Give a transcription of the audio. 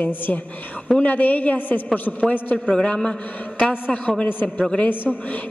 Una de ellas es, por supuesto, el programa Casa Jóvenes en Progreso.